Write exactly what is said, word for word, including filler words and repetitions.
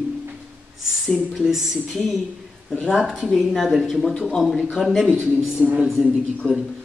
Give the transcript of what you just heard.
Simplicity ربطی به این نداره که ما تو آمریکا نمی‌تونیم simple زندگی کنیم.